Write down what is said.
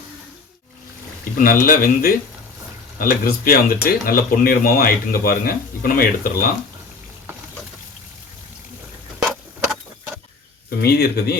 இப்போ நல்லா வெந்து நல்லா கிறிஸ்பியாக வந்துட்டு நல்லா பொன்னிறமாகவும் ஆயிட்டுங்க பாருங்கள். இப்போ நம்ம எடுத்துடலாம். இப்போ மீதி இருக்கிறதையும்.